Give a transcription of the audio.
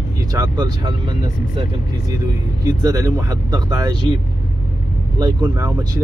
يتعطل، شحال ما الناس مساكن كيزيدوا كيتزاد عليهم واحد الضغط عجيب. الله يكون معاهم. هادشي.